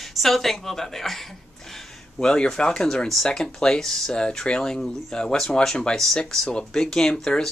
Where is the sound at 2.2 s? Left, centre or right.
Centre.